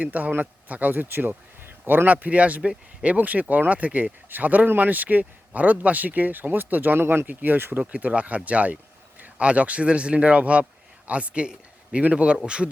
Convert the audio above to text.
চিন্তাভাবনা থাকা উচিত ছিল। করোনা ফিরে আসবে এবং সেই করোনা থেকে সাধারণ মানুষকে, ভারতবাসীকে, সমস্ত জনগণকে কীভাবে সুরক্ষিত রাখা যায়। আজ অক্সিজেন সিলিন্ডার অভাব, আজকে বিভিন্ন প্রকার ওষুধ।